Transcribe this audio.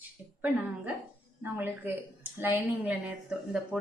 இப்போ நான் உங்களுக்கு லைனிங்கில் நேற்று இந்த.